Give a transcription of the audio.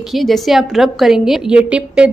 देखिए जैसे आप रब करेंगे ये टिप पे।